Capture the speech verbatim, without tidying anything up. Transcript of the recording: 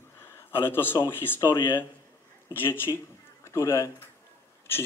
Ale to są historie dzieci, które w